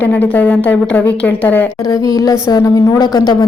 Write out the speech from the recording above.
ನಡೀತಾ ಇದೆ ಅಂತ ಹೇಳ್ಬಿಟ್ಟು ರವಿ ಕೇಳ್ತಾರೆ. ರವಿ, ಇಲ್ಲ ಸರ್, ನಮಗೆ ನೋಡಕ್ಕಂತ.